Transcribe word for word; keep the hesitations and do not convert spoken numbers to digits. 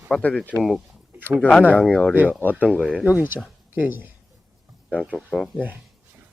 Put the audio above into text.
배터리 지금 뭐 충전 안 와요. 양이 어리 예. 어떤 거예요? 여기 있죠. 게이지. 양쪽 거? 예.